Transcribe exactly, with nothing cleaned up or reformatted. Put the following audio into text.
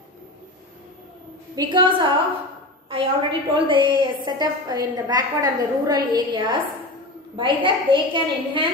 Because of, I already told, they set up in the backward and the rural areas. By that they can enhance.